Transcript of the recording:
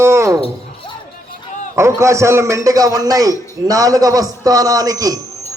అవకాశాలు మెండుగా ఉన్నాయి నాలుగవ స్థానానికి.